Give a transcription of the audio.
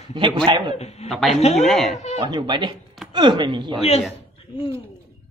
ให้กูใช้มั้ง ต่อไปมีฮิวแน่ ขอหิวไปดิเออไม่มีเหี้ย โอ้ยเหี้ย